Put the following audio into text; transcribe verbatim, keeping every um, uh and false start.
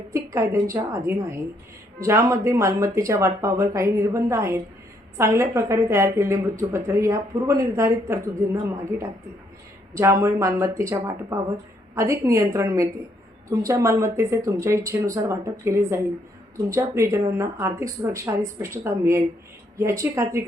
वैयक्तिक कायद्यांच्या अधीन आहे, ज्यामध्ये मालमत्तेच्या वाटपावर काही निर्बंध आहेत. चांगल्या प्रकारे तयार केलेले मृत्यूपत्र या पूर्वनिर्धारित तरतुदींना मागे टाकते, ज्यामुळे मालमत्तेच्या वाटपावर अधिक नियंत्रण मिळते. तुमच्या मालमत्तेचे तुमच्या इच्छेनुसार वाटप केले जाईल. तुमच्या प्रियजनांना आर्थिक सुरक्षा आणि स्पष्टता मिळेल याची खात्री.